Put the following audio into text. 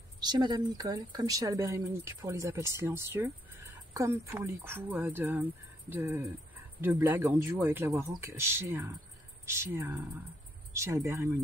Chez Madame Nicole, comme chez Albert et Monique pour les appels silencieux, comme pour les coups de blagues en duo avec la voix rauque chez Albert et Monique.